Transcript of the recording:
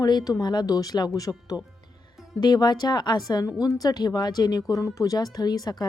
तुम्हाला दोष लागू शकतो. देवाच्या आसन उंच ठेवा, जेणेकरून पूजास्थळी.